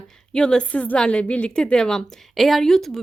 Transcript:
Yola sizlerle birlikte devam. Eğer YouTube'u